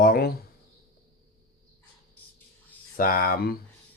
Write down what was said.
3